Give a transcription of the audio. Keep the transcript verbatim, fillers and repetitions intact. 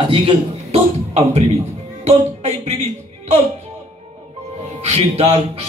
Adică tot am primit, tot ai primit, tot. Și dar.